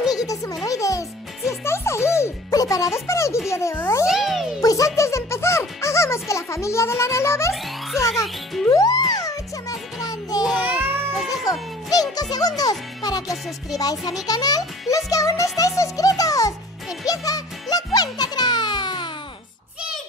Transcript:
Amiguitos humanoides, si estáis ahí, ¿preparados para el vídeo de hoy? ¡Sí! Pues antes de empezar, hagamos que la familia de Lana Lovers se haga mucho más grande. ¡Wow! Os dejo 5 segundos para que os suscribáis a mi canal, los que aún no estáis suscritos. Empieza la cuenta atrás.